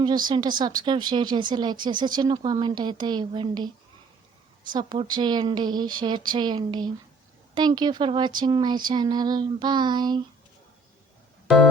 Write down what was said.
చూస్తుంటే subscribe, share చేసి, like చేసి, చిన్న కామెంట్ అయితే ఇవ్వండి. సపోర్ట్ చేయండి, షేర్ చేయండి. Thank you for watching my channel. Bye.